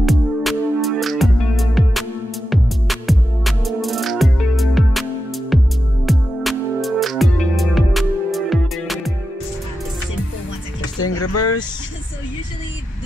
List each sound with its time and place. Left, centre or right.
0.0 s music: centre
11.0 s vehicle: left